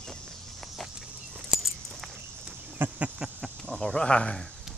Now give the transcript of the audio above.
All right.